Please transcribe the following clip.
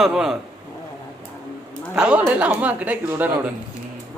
போனவர். தகவல் எல்லாம் அம்மா கிடைக்குது உடனுடன்.